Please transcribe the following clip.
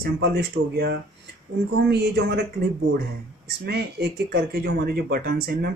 Sample list हो गया, उनको हम ये जो हमारा क्लिप बोर्ड है इसमें एक एक करके जो हमारे जो बटन्स हैं इनमें हम।